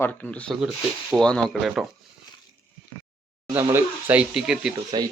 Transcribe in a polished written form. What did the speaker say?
Working ഡ്രസ്സൊക്കെ എടുത്ത് പോകാൻ നോക്കട്ടെ കേട്ടോ. നമ്മൾ സൈറ്റിക്ക് എത്തിട്ടോ.